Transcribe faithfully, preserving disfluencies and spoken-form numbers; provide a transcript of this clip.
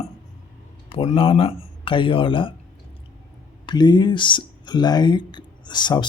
பொன்னான கையால். Please like, subscribe.